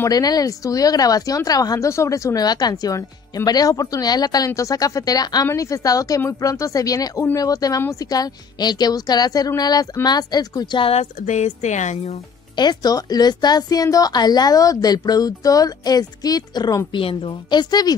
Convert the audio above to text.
Morena en el estudio de grabación trabajando sobre su nueva canción. En varias oportunidades la talentosa cafetera ha manifestado que muy pronto se viene un nuevo tema musical en el que buscará ser una de las más escuchadas de este año. Esto lo está haciendo al lado del productor Skid Rompiendo. Este video.